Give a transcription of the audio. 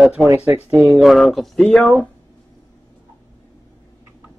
2016 going to Uncle Theo.